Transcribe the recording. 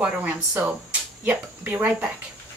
Quarter ounce. So yep, be right back.